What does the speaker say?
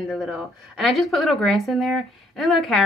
And I just put little grass in there and a little carrot.